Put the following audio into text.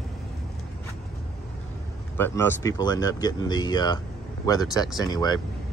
But most people end up getting the WeatherTechs anyway.